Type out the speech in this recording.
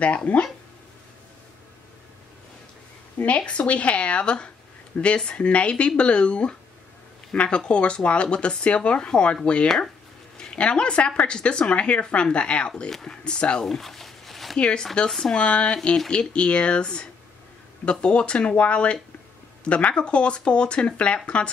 That one. Next we have this navy blue Michael Kors wallet with the silver hardware. And I want to say I purchased this one right here from the outlet. So here's this one, and it is the Fulton wallet, the Michael Kors Fulton Flap.